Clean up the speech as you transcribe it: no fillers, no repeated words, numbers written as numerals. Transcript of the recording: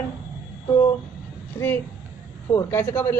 2 3 4। कैसे कब?